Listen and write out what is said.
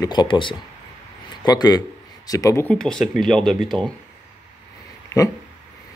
Le crois pas, ça. Quoique, c'est pas beaucoup pour 7 milliards d'habitants. Hein?